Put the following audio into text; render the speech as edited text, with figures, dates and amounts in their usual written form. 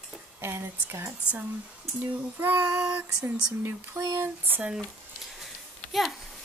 And it's got some new rocks and some new plants and yeah.